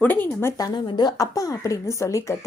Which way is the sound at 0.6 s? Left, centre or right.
Left.